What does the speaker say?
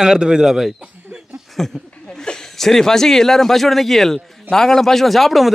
கருத்து போய்துடா பாய். சரி, பசிக்கு எல்லாரும் பசியோட நிக்கியல், நாங்களும் பசியோட சாப்பிடுவோம்.